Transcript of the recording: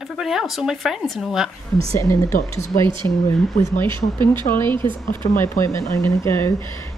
Everybody else, all my friends and all that. I'm sitting in the doctor's waiting room with my shopping trolley because after my appointment I'm going to go